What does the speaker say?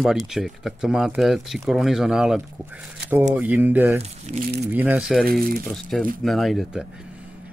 Balíček, tak to máte 3 koruny za nálepku. To jinde, v jiné sérii prostě nenajdete.